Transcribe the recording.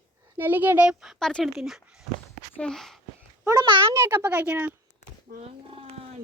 നെല്ലിക്കയുടെ പറിച്ചെടുത്തിന. ഇവിടെ മാങ്ങയൊക്കെ ഇപ്പം കഴിക്കണം. മാങ്ങ.